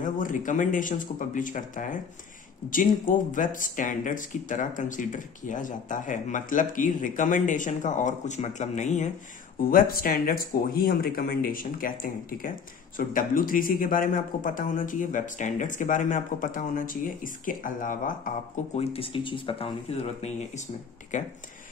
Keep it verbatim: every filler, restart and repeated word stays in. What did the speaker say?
है वो रिकमेंडेशंस को पब्लिश करता है जिनको वेब स्टैंडर्ड्स की तरह कंसीडर किया जाता है। मतलब कि रिकमेंडेशन का और कुछ मतलब नहीं है, वेब स्टैंडर्ड्स को ही हम रिकमेंडेशन कहते हैं, ठीक है। So W three सी के बारे में आपको पता होना चाहिए, वेब स्टैंडर्ड्स के बारे में आपको पता होना चाहिए, इसके अलावा आपको कोई तीसरी चीज पता होने की जरूरत नहीं है इसमें, ठीक है।